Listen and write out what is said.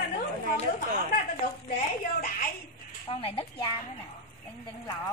Con này đứt da nữa nè, đừng đừng lộ.